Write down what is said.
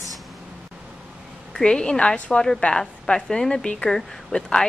Create an ice water bath by filling the beaker with ice.